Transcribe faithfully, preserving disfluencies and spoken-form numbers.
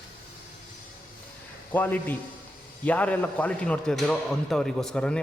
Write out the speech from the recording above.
Quality, ಯಾರೆಲ್ಲ quality ನೋಡ್ತಾ ಇದ್ದಾರೋ ಅಂಥವರಿಗೋಸ್ಕರನೇ.